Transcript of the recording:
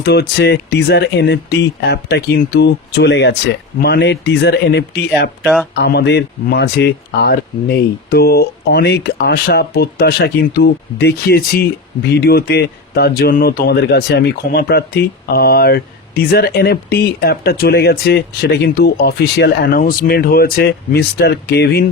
তো হচ্ছে teaser NFT অ্যাপটা কিন্তু চলে গেছে, মানে টিজার এনএফটি অ্যাপটা আমাদের মাঝে আর নেই। তো অনেক আশা প্রত্যাশা কিন্তু দেখিয়েছি ভিডিওতে, তার জন্য তোমাদের কাছে আমি ক্ষমা প্রার্থী। আর টিজার এনএফটি অ্যাপটা চলে গেছে, সেটা কিন্তু অফিসিয়াল অ্যানাউন্সমেন্ট হয়েছে মিস্টার কেভিন।